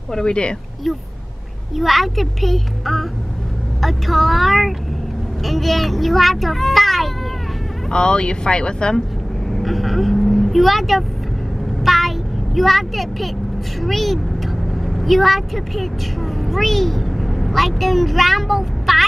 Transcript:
What do we do? You have to pick a car, and then you have to fight. Oh, you fight with them? Uh-huh. You have to fight. You have to pick tree. You have to pick tree. Like the Rambo.